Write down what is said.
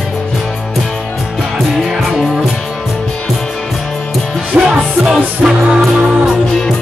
By the hour. You're so strong.